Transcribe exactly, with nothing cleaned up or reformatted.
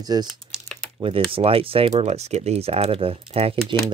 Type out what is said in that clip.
With his lightsaber. Let's get these out of the packaging.